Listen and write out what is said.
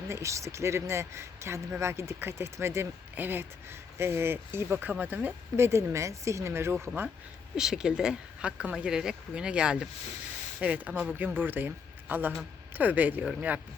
İçtiklerimle kendime belki dikkat etmedim. Evet, iyi bakamadım ve bedenime, zihnime, ruhuma bir şekilde hakkıma girerek bugüne geldim. Evet ama bugün buradayım. Allah'ım tövbe ediyorum ya Rabbim.